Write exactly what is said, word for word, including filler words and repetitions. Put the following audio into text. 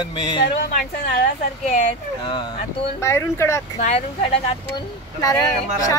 सर्व माणसं नारळासारखी आहेत, आतून बाहेरून कडक, बाहेरून कडक, आतून नारळ.